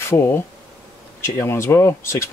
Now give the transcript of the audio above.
Check the other one as well, 6.